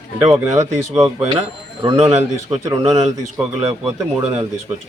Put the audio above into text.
అంటే ఒక నెల తీసుకోకపోయినా రెండో నెల తీసుకోవచ్చు, రెండో నెల తీసుకోలేకపోతే మూడో నెల తీసుకోవచ్చు.